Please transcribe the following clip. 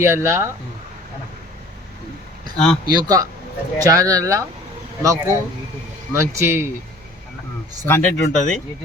ఇలా ఈ యొక్క ఛానల్లో మాకు మంచి కంటెంట్ ఉంటుంది.